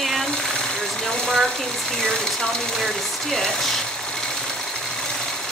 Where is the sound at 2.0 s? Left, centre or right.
Centre.